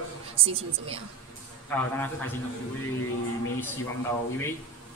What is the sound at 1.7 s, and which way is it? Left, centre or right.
Speech, centre.